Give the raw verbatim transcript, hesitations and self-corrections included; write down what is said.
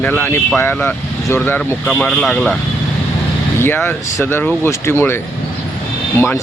आणि पायाला जोरदार मुक्कामार लागला. या सदरहू गोष्टीमुळे मानसिक.